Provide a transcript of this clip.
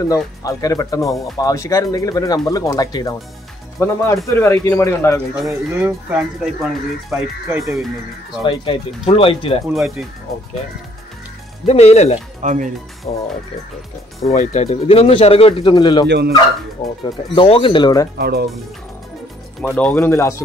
എന്താവും, ആൾക്കാർ പെട്ടെന്ന് വാങ്ങും. അപ്പോൾ ആവശ്യക്കാരുണ്ടെങ്കിൽ ഇവരുടെ നമ്പറിൽ കോൺടാക്ട് ചെയ്താൽ മതി. അപ്പോൾ നമ്മൾ അടുത്തൊരു വെറൈറ്റിനെ വേണ്ടി കണ്ടാലോ? അതെ, ഇതൊരു ഫാൻസി ടൈപ്പാണ്. ഇത് സ്പൈക്ക് ആയിട്ടാണ് വരുന്നത്. സ്പൈക്ക് ആയിട്ട് ഫുൾ വൈറ്റ് അല്ലേ? Full white. Okay. ഇത് മെയിൽ അല്ലേ? ആ, mail. Oh, okay okay okay. Full white ആയിട്ട്. ഇതിനൊന്നും ചിറക് വെട്ടിട്ടൊന്നുമില്ലല്ലോ? ഇല്ല, ഒന്നും. Okay okay. Dog ഉണ്ടല്ലോ ഇവിടെ? ആ, ഡോഗ് ഉണ്ട്. ഡോഗിനൊന്ന് ലാസ്റ്റ്.